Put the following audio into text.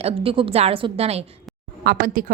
अगदी खूप जाडसुद्धा नाही. आपण तिखट.